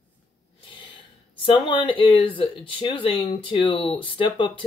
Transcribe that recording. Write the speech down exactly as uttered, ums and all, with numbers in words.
Someone is choosing to step up to